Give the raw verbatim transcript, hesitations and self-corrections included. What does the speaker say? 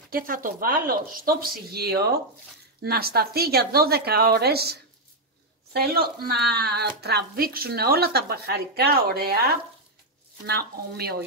Και θα το βάλω στο ψυγείο να σταθεί για δώδεκα ώρες. Θέλω να τραβήξουν όλα τα μπαχαρικά ωραία, να ομοιογενούν.